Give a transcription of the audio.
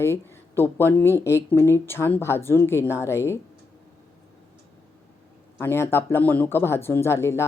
तो पण मी 1 मिनिट छान भाजून घेणार आहे. आणि आता आपला मनुका भाजून झालेला.